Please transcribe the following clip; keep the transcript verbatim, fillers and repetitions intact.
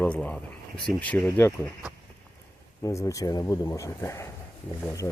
Злагоди. Всім щиро дякую. Ну і, звичайно, будемо жити, незважаючи.